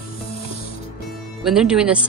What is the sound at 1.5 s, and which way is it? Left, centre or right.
Speech, centre.